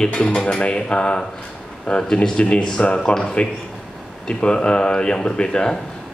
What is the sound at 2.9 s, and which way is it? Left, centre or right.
Speech, centre.